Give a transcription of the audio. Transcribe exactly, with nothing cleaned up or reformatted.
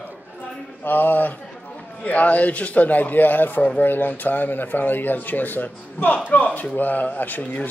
Uh, uh, it's just an idea I had for a very long time, and I finally had a chance to to uh, actually use.